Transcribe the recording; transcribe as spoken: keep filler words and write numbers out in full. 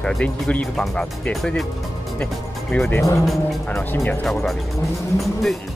電気グリルパンがあって、それでね、無料であの市民は使うことができます。で。